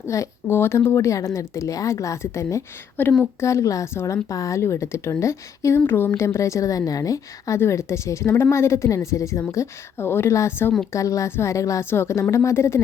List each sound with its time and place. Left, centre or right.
0.1 s a woman's voice: left
3.0 s speech: centre
3.4 s a woman's voice: left